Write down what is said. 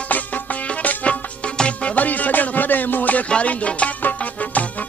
ته وري سڄڻ ڪڏهن منهن ڏيکاريندو.